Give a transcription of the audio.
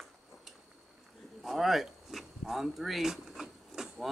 All right, on three.